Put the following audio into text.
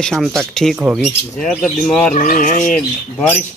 शाम तक ठीक होगी। ज़्यादा बीमार नहीं है ये, बारिश।